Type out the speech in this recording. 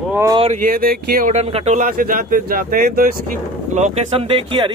और ये देखिए उड़न खटोला से जाते जाते हैं तो इसकी लोकेशन देखिए।